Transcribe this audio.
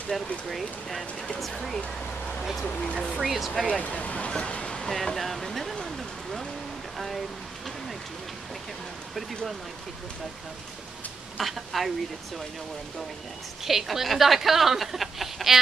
That'll be great, and it's free. That's what we really Free is great. I like that. And then I'm on the road. What am I doing? I can't remember. But if you go online, kclinton.com, I read it so I know where I'm going next. kclinton.com.